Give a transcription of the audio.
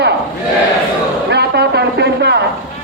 मी आता त्यांना.